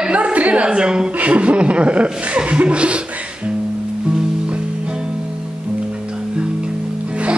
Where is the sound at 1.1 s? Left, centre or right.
Right.